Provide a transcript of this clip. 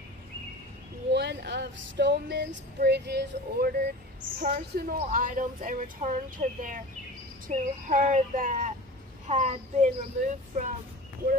One of Stolman's Bridges ordered personal items and returned to her that had been removed from one.